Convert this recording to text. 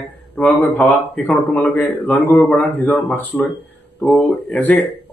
তোমালোকে ভাবা, সেইখনত তোমালোকে জইন কৰিব পাৰা নিজৰ মাৰ্কছ লৈ। তো এজ এ।